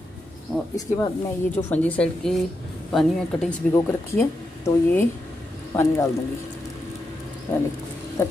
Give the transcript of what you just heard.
और इसके बाद मैं ये जो फंजीसाइड के पानी में कटिंग्स भिगो कर रखी है तो ये पानी डाल दूँगी पहले।